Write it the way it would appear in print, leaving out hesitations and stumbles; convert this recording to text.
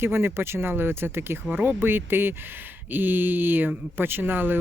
І вони починали оце такі хвороби йти, і починали.